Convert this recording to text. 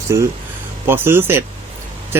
ซื้อ พอซื้อเสร็จ